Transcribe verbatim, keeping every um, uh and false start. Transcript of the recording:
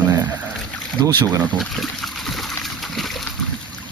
ね、どうしようかなと思って。